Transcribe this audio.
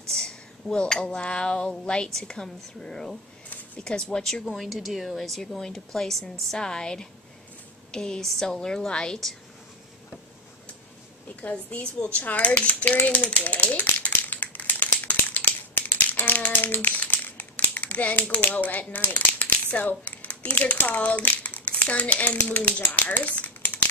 Will allow light to come through, because what you're going to do is you're going to place inside a solar light, because these will charge during the day and then glow at night. So these are called sun and moon jars.